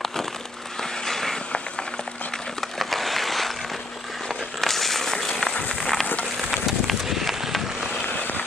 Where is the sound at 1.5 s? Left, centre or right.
Centre.